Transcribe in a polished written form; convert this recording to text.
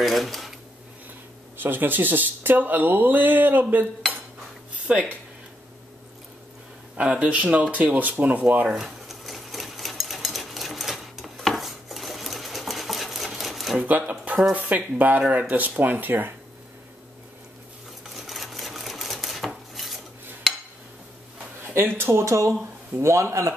So as you can see, it's still a little bit thick. An additional tablespoon of water. We've got a perfect batter at this point here. In total, 1 1/4.